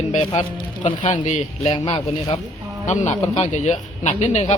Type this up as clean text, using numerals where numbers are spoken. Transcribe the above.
ใบพัดค่อนข้างดีแรงมากตัวนี้ครับ น้ำหนักค่อนข้างจะเยอะหนักนิดนึงครับ